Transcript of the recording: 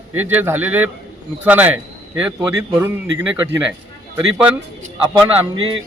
हे जे झालेले नुकसान आहे हे त्वरित भरून निघणे कठीण आहे. तरी पण आम्ही.